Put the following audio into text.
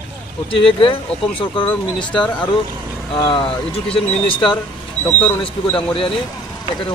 অতি শীঘ্ৰে অসম চৰকাৰৰ মিনিষ্টাৰ আৰু education minister doctor Ranoj Pegu ডাঙৰীয়ানী তেখেত।